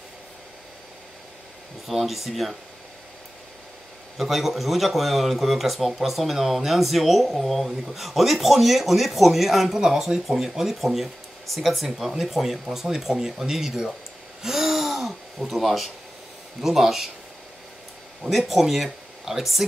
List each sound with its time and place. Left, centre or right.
1.9 s speech: centre
4.2 s speech: centre
9.8 s speech: centre
14.4 s gasp: centre
16.6 s speech: centre
18.2 s speech: centre